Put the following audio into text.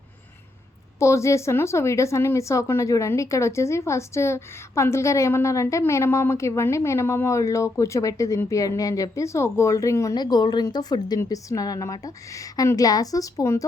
Post చేస్తాను. So videos అన్నీ miss అవ్వకుండా చూడండి. ఇక్కడ వచ్చేసి ఫస్ట్ పంతులు గారు ఏమన్నారంటే మేనమామకి ఇవ్వండి, మేనమామ ఒళ్ళో కూర్చోబెట్టి తినిపియండి అని చెప్పి. So gold ring ఉండే, గోల్డ్ రింగ్తో ఫుడ్ తినిపిస్తున్నారు అనమాట. అండ్ గ్లాసు స్పూన్తో.